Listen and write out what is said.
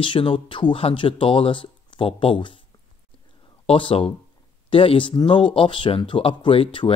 Additional $200 for both. Also, there is no option to upgrade to